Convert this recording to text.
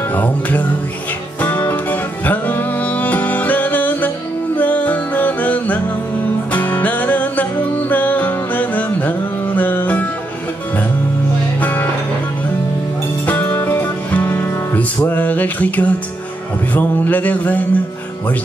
En cloque. Le soir, elle tricote en buvant de la verveine. Moi, je